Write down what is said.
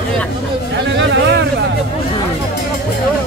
Ya le da la barba.